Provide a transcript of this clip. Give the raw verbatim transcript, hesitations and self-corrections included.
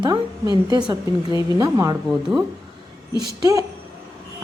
ಮೆಂತ್ಯ ಸೊಪ್ಪಿನ ಗ್ರೇವಿನ ಮಾಡ್ಬೋದು. ಇಷ್ಟೇ.